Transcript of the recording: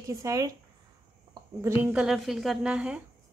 की side green colour fill करना है।